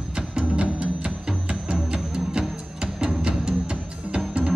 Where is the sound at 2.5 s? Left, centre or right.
Right.